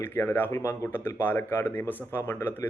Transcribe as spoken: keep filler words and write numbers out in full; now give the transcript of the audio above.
നിൽക്കുകയാണ്. രാഹുൽ മാങ്കൂട്ടത്തിൽ പാലക്കാട് നിയമസഭാ മണ്ഡലത്തിൽ.